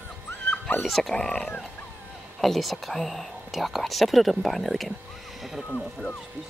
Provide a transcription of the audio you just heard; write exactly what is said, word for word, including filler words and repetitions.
Hej, så grøn. Hej, så grøn. Det var godt. Så putter du dem bare ned igen. Så kan du komme ned og få lov til at spise.